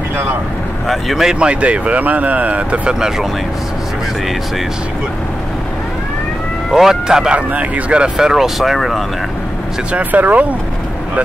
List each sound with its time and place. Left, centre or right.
0.8 s speech: centre
1.4 s speech: right
6.7 s speech: centre
9.9 s speech: right